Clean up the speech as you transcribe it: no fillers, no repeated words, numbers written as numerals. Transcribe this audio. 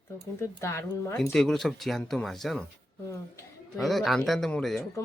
তো কিন্তু দারুণ মাছ। কিন্তু এগুলো সব জ্যান্ত মাছ জানো, তো হয়তো আনতে আনতে মরে যায়। ছোট।